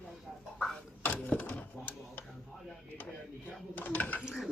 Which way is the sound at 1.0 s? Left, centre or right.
Left.